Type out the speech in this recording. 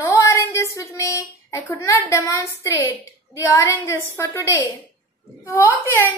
No oranges with me. I could not demonstrate the oranges for today. Hope you